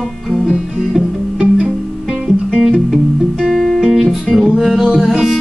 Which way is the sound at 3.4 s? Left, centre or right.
Centre.